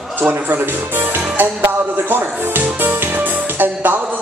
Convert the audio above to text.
To one in front of you. And bow to the corner. And bow to